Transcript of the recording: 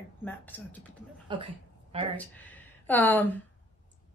Maps, I have to put them in. Okay. All right.